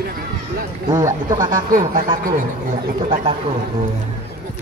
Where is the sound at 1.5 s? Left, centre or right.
Right.